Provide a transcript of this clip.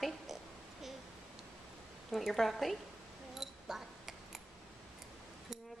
You want your broccoli? No. You want